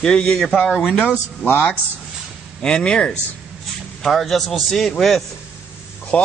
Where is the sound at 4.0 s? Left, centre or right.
Centre.